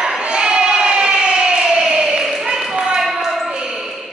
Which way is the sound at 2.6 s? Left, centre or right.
Centre.